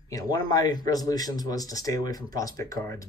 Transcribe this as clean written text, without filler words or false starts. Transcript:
You know, one of my resolutions was to stay away from prospect cards.